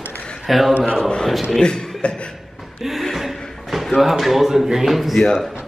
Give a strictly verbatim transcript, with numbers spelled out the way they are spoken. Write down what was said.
Hell no. I'm just kidding. Do I have goals and dreams? Yeah.